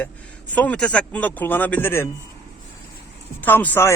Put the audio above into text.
Son vites hakkımda kullanabilirim. Tam sağ.